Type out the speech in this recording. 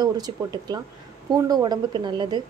உரித்து போட்டுக்கலாம். பூண்டும் உடம்புக்கு நல்லது.